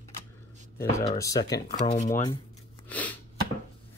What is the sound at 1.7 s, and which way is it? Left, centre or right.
Speech, left.